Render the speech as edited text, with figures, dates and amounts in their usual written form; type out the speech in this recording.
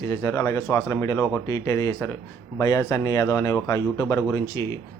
చేశారు. అలాగే సోషల్ మీడియాలో ఒక ట్వీట్ అయితే చేశారు. బయ్యా సన్నీ యాదవ్ అనే ఒక యూట్యూబర్ గురించి.